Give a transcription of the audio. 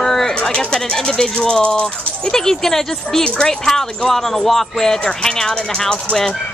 Like I said, an individual. We think he's gonna just be a great pal to go out on a walk with or hang out in the house with.